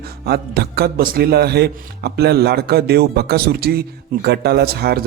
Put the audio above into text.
आज धक्कात बसलेला आहे. आपल्या लाडका देव बकासूरची गटालाच हार.